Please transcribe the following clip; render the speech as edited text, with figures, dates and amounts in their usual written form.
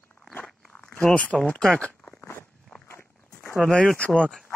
Просто вот как продает чувак.